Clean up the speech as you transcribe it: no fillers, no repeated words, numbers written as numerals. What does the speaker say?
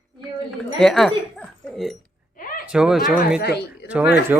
એ આ જોવો જોવો મિત્રો, જોવો.